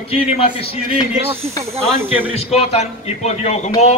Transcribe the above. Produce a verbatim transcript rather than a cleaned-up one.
Κίνημα της ειρήνης, αν και βρισκόταν υπό διωγμό.